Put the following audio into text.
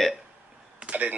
I didn't.